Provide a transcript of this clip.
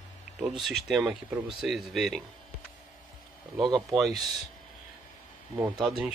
Todo o sistema aqui para vocês verem. Logo após montado, a gente